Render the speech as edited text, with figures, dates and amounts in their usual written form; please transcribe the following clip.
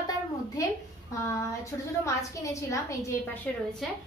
তার মধ্যে ছোট ছোট মাছ কিনেছিলাম, এই যে এই পাশে রয়েছে।